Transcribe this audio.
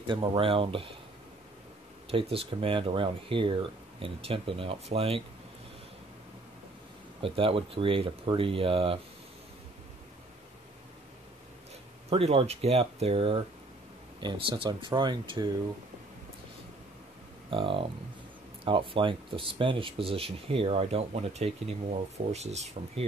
Them around, take this command around here and attempt an outflank, but that would create a pretty large gap there. And since I'm trying to outflank the Spanish position here, I don't want to take any more forces from here.